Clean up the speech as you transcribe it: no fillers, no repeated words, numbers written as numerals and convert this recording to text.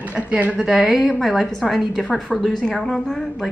At the end of the day, my life is not any different for losing out on that.